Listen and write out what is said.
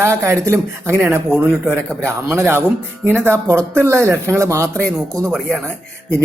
കാര്യത്തിലും അങ്ങനെയാണ്. പൂണൂലിട്ടവരൊക്കെ ബ്രാഹ്മണരാവും. ഇങ്ങനത്തെ ആ പുറത്തുള്ള ലക്ഷണങ്ങൾ മാത്രമേ നോക്കൂ എന്ന് പറയാണ്. പിന്നെ.